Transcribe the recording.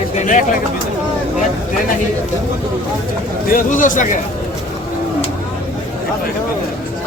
বুঝোস।